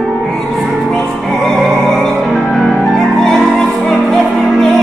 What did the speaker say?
Pour ce transport, pour cette.